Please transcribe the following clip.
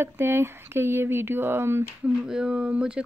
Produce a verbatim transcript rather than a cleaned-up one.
सकते हैं कि ये वीडियो मुझे।